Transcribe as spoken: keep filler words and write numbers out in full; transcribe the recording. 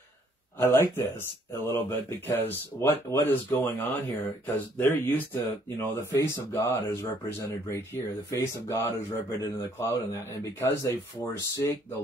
I like this a little bit because what, what is going on here? Because they're used to, you know, the face of God is represented right here. The face of God is represented in the cloud and that. And because they forsake the